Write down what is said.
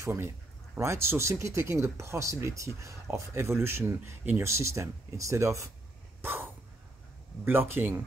For me, right? So simply taking the possibility of evolution in your system instead of blocking.